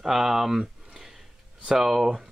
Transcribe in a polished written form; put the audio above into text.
So